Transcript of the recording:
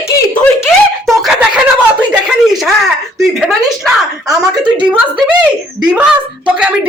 কি তুই কি? তোকে দেখে নেবো, তুই দেখে নিস। হ্যাঁ, তুই ভেবে নিস না আমাকে তুই ডিভোর্স দিবি? ডিভোর্স তোকে আমি।